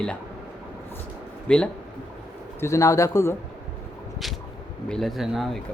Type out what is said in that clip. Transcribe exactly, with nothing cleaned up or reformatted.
बेला, बेला, तुझं नाव दाखव ग. बेलाचं नाव आहे का?